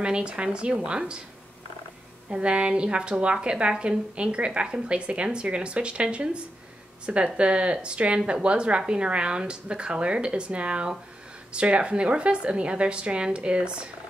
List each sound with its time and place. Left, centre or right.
0.0 s a woman's voice: centre
2.3 s a woman's voice: right